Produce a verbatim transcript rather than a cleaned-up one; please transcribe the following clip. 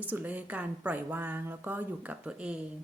ที่สุดเลยคือการปล่อยวางแล้วก็อยู่กับตัวเอง